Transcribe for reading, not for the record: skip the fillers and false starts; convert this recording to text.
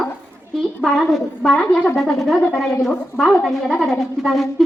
की बाळांत होते. बाळांत या शब्दाचा विग्रह जर करायला गेलो, बाळ होताना यदा कदाचित.